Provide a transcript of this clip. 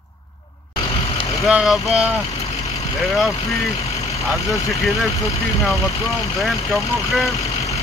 תודה רבה לרפי על זה שחילץ אותי מהמקום, ואין כמוכם.